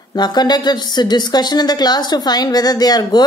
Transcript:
Now conduct a discussion in the class to find whether they are good.